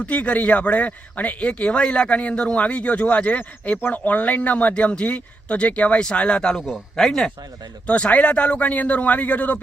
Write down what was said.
કરી છે આપણે અને એક એવા ઇલાકાની અંદર હું આવી ગયો છું આજે, એ પણ ઓનલાઈનના માધ્યમથી, તો જે કહેવાય સાયલા તાલુકો, રાઈટ ને? તો સાયલા તાલુકાની અંદર હું આવી ગયો છું. તો.